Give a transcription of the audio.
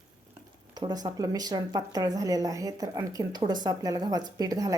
थोडंसं आपलं मिश्रण पातळ झालेलं आहे, तर आणखीन थोडंसं आपल्याला गव्हाचं पीठ घालायचं.